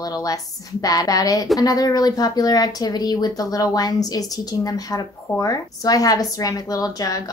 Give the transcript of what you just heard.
little less bad about it. Another really popular activity with the little ones is teaching them how to pour. So I have a ceramic little jug.